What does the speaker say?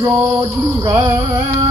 Rod.